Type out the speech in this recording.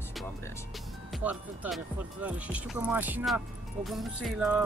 Și cu ambreiaj. Foarte tare, foarte tare. Și știu că mașina o vândusei la